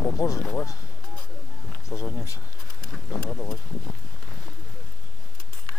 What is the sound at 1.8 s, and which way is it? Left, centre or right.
Speech, left.